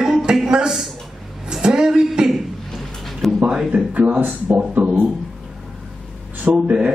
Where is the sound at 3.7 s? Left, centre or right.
Right.